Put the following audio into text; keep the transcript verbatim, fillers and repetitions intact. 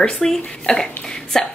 Firstly, okay, so.